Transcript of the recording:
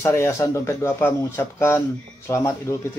Yayasan Dompet Dhuafa mengucapkan selamat Idul Fitri.